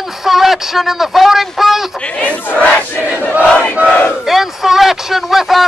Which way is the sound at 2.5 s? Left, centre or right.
Left.